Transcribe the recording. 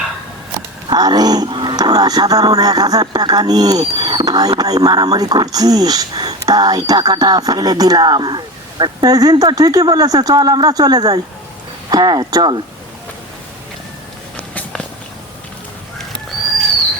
আরে তোরা সাধারণ 1000 টাকা নিয়ে ভাই ভাই মারামারি করছিস, তাই টাকাটা ফেলে দিলাম। এই জিন তো ঠিকই বলেছে, চল আমরা চলে যাই। হ্যাঁ চল।